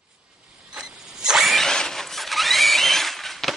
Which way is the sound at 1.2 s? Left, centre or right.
Centre.